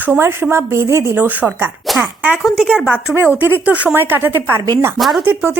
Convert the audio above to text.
সময়সীমা বেঁধে দিল সরকার। হ্যাঁ, এখন থেকে আর বাথরুমে অতিরিক্ত সময় কাটাতে পারবেন না। ভারতের প্রতি।